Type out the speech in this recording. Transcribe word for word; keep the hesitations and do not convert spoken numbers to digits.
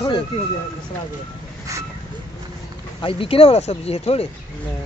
थोड़े। हो गया, घसरा गया। आई बिकने वाला सब्जी है थोड़े। नहीं।